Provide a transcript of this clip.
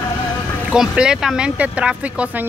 Completamente tráfico, señor.